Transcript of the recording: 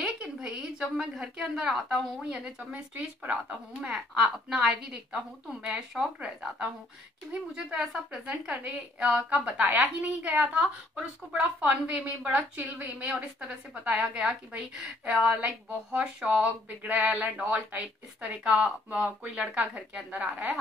लेकिन भाई जब मैं घर के अंदर आता हूँ, यानी जब मैं स्टेज पर आता हूँ, मैं अपना आईवी देखता हूँ तो मैं शॉक्ड रह जाता हूँ कि भाई मुझे तो ऐसा प्रेजेंट करने का बताया ही नहीं गया था और उसको बड़ा फन वे में, बड़ा चिल वे में और इस तरह से बताया गया कि भाई लाइक बहुत शौक, बिगड़ैल and all type इस तरह का कोई लड़का घर के अंदर आ रहा है।